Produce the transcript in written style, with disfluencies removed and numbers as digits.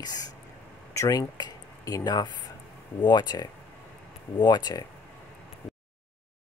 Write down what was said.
Drink enough water. Water.